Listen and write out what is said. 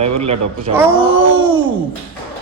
ഡ്രൈവറില്ല കേട്ടോ.